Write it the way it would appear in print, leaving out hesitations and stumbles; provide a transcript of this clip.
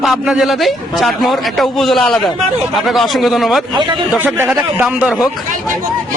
পাবনা জেলাতেই চাটমোহর একটা উপজেলা আলাদা। আপনাকে অসংখ্য ধন্যবাদ। দর্শক, দেখা যাক দাম দর হোক।